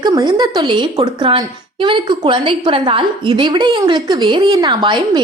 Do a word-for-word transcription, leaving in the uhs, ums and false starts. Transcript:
மிகுந்த தொல்லையை கொடுக்கிறான். இவனுக்கு குழந்தை பிறந்தால் இதைவிட எங்களுக்கு வேறு என்ன அபாயம்?